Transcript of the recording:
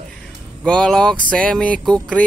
Golok semi kukri.